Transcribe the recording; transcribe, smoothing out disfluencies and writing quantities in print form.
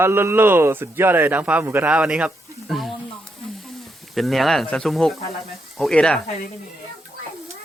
โลโลสุดยอดเลยนางฟ้าหมูกระทะวันนี้ครับ เป็นเนียงอ่ะซันซุม6 61อ่ะ